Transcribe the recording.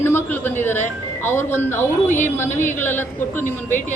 ಹೆಣ್ಣುಮಕ್ಳು ಬಂದಿದ್ದಾರೆ. ಅವ್ರಿಗೊಂದು ಅವರು ಈ ಮನವಿಗಳೆಲ್ಲ ಕೊಟ್ಟು ನಿಮ್ಮನ್ನು ಭೇಟಿ.